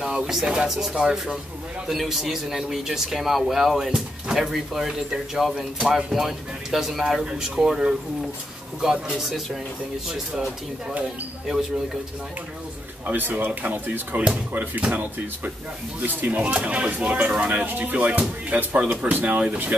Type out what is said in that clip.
We said that's a start from the new season, and we just came out well, and every player did their job, and 5-1, doesn't matter who scored or who got the assist or anything. It's just a team play, and it was really good tonight. Obviously, a lot of penalties. Cody took quite a few penalties, but this team always kind of plays a little better on edge. Do you feel like that's part of the personality that you guys